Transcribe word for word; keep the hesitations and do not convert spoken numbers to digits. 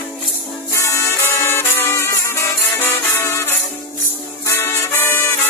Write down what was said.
(no speech)